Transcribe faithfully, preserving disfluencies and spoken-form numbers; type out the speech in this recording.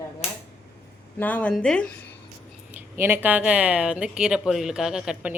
நான் வந்து எனக்காக வந்து கீரை பொரியலுக்காக கட் பண்ணி.